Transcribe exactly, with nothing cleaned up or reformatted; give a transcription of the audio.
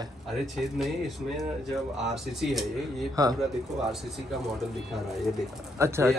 अरे छेद नहीं, इसमें जब R C C है ये ये हाँ। पूरा देखो R C C का मॉडल दिखा रहा है, ये देखो। अच्छा। ये।